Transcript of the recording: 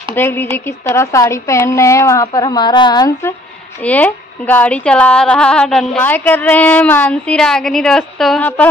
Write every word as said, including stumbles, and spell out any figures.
देख लीजिए किस तरह साड़ी पहन रहे हैं। वहाँ पर हमारा अंश ये गाड़ी चला रहा है, डंडा कर रहे हैं मानसी रागनी दोस्तों। यहाँ पर।